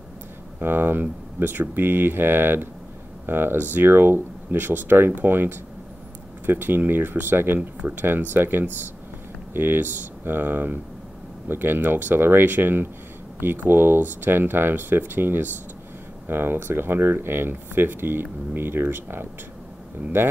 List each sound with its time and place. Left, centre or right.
0.6 s speech: right